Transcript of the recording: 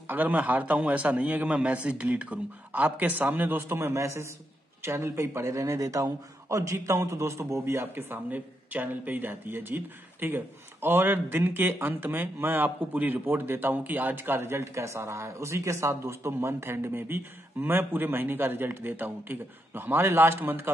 अगर मैं हारता हूं ऐसा नहीं है कि मैं मैसेज डिलीट करूं, आपके सामने दोस्तों मैं मैसेज चैनल पे ही पड़े रहने देता हूं, और जीतता हूं तो दोस्तों वो भी आपके सामने चैनल पे ही रहती है जीत, ठीक है। और दिन के अंत में मैं आपको पूरी रिपोर्ट देता हूं कि आज का रिजल्ट कैसा रहा है। उसी के साथ दोस्तों मंथ एंड में भी मैं पूरे महीने का रिजल्ट देता हूं, ठीक है। तो हमारे लास्ट मंथ का।